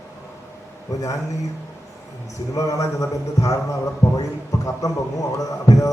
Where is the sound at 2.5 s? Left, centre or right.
Left.